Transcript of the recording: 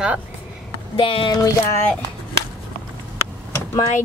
Then we got my